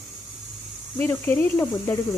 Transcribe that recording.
మీరు కెరీర్లో ముందడుగు.